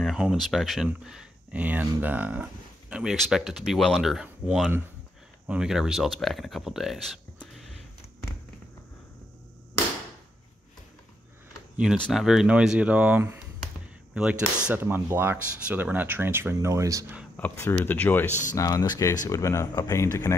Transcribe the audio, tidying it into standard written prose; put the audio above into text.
A home inspection, and we expect it to be well under 1 when we get our results back in a couple days. Unit's not very noisy at all. We like to set them on blocks so that we're not transferring noise up through the joists. Now in this case, it would have been a pain to connect.